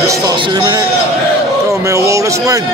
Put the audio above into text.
It starts in a minute. Go on, Millwall, let's win.